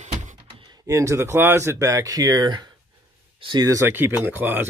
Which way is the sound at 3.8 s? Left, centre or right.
Right.